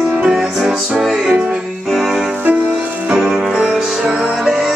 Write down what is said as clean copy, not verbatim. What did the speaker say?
Dancing sways beneath the shining.